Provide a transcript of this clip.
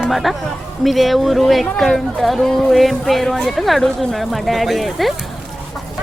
అనమాట. మీది ఏ ఊరు, ఎక్కడ ఉంటారు, ఏం పేరు అని చెప్పేసి అడుగుతున్నాడు మా డాడీ అయితే.